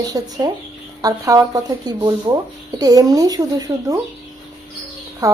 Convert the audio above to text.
এসেছে। আর খাওয়ার কথা কি বলবো, এটা এমনি শুধু শুধু।